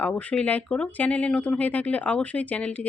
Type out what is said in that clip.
অবশ্যই লাইক করো, চ্যানেলে নতুন হয়ে থাকলে অবশ্যই চ্যানেলটিকে।